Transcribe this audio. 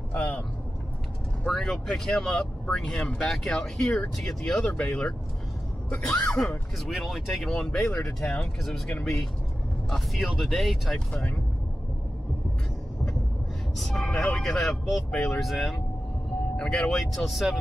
We're gonna go pick him up, bring him back out here to get the other baler, because we had only taken one baler to town because it was gonna be a field a day type thing. So now we gotta have both balers in, and I gotta wait till 7.